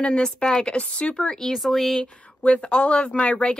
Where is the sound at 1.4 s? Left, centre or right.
Centre.